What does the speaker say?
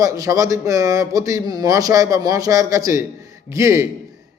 সভাধিপতি মহাশয় বা মহাশয়ের কাছে গিয়ে।